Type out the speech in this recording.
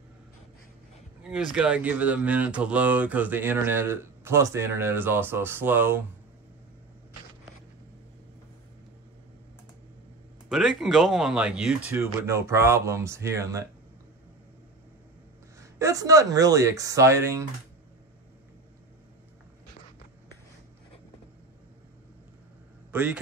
You just got to give it a minute to load because the internet, plus the internet is also slow. But it can go on like YouTube with no problems here and there. It's nothing really exciting. But you